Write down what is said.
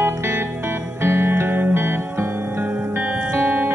(no speech)